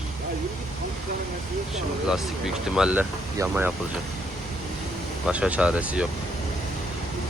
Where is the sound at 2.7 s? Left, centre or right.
Centre.